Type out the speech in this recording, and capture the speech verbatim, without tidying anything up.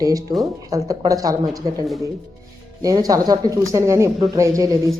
Taste, హెల్త్కి కూడా చాలా మంచిదటండి ఇది. నేను చాలా చోట్ల చూశాను కానీ ఎప్పుడూ ట్రై చేయలేదు.